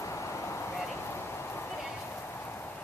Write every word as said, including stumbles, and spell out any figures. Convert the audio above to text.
Ready? Sit down.